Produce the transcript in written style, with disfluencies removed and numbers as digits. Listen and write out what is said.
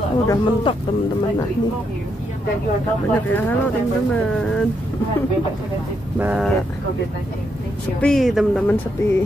Oh, udah mentok teman-teman. Nah, ini banyak ya. Halo teman-teman. Mbak, sepi teman-teman, sepi.